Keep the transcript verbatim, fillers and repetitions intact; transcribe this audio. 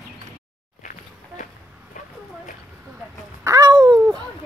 Ow!